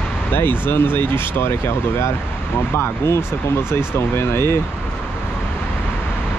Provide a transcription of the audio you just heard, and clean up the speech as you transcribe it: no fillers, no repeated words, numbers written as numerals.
10 anos aí de história aqui a rodoviária. Uma bagunça, como vocês estão vendo aí.